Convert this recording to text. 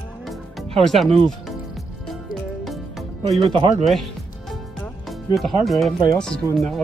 How was that move? Good. Well, you went the hard way. Huh? You went the hard way. Everybody else is going the